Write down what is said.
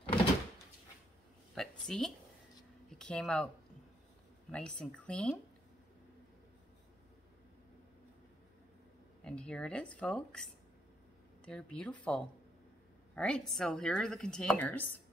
But see, it came out nice and clean. And here it is, folks. They're beautiful. All right, so here are the containers.